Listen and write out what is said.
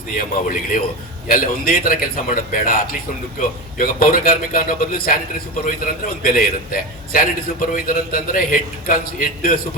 ನಿಯಮಾವಳಿಗಳು ಎಲ್ಲ ಒಂದೇ ತರ ಕೆಲಸ ಮಾಡೋದು ಬೇಡ. ಅಟ್ಲೀಸ್ಟ್ ಒಂದು ಇವಾಗ ಪೌರ ಕಾರ್ಮಿಕ ಅನ್ನೋ ಬದಲು ಸ್ಯಾನಿಟರಿ ಸೂಪರ್ವೈಸರ್ ಅಂದ್ರೆ ಒಂದು ಬೆಲೆ ಇರುತ್ತೆ. ಸ್ಯಾನಿಟರಿ ಸೂಪರ್ವೈಸರ್ ಅಂತಂದ್ರೆ ಹೆಡ್ ಸೂಪರ್.